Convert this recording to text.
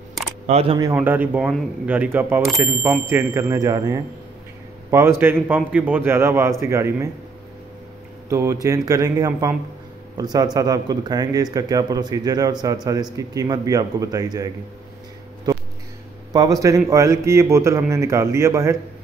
आज हम ये होंडा रिबॉर्न गाड़ी का power steering pump change करने जा रहे हैं। Power steering pump की बहुत ज़्यादा आवाज़ थी गाड़ी में, तो चेंज करेंगे हम पंप और साथ साथ आपको दिखाएंगे इसका क्या प्रोसीजर है और साथ साथ इसकी कीमत भी आपको बताई जाएगी। तो power steering oil की ये बोतल हमने निकाल ली है बाहर।